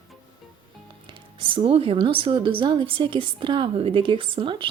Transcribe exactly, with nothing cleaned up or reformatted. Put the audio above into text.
Слуги вносили до зали всякі страви, від яких смачно.